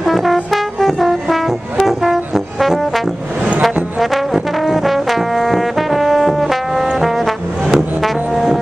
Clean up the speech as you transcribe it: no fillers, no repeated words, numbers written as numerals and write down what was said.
(no speech)